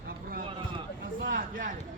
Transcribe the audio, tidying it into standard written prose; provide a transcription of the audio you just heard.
Обратно. Назад, Ярик.